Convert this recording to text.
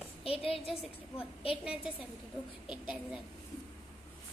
8 8 za 64, 8 9 za 72, 8 10 za.